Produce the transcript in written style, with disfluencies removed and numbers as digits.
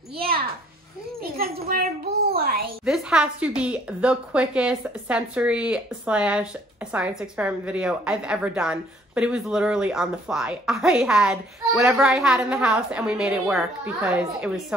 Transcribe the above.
Yeah, because we're boys. This has to be the quickest sensory slash science experiment video I've ever done, but it was literally on the fly. I had whatever I had in the house and we made it work because it was so